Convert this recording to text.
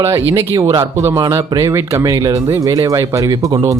இன்னைக்கு ஒரு அற்புதமான பிரைவேட் கம்பெனியிலிருந்து வேலைவாய்ப்பு அறிவிப்பு கொண்டு வந்து.